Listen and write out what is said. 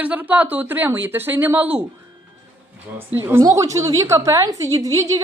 Ви ж зарплату отримуєте, ще й немалу. В мого чоловіка пенсії 2.